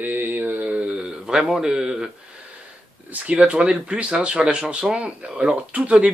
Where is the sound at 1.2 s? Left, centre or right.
Centre.